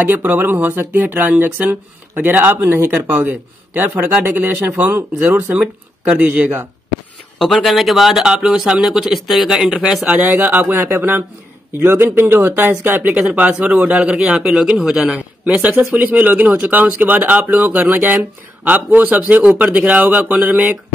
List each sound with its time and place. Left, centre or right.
0.0 s speech: right
7.3 s speech: centre
10.0 s speech: right
13.0 s speech: right
15.1 s speech: right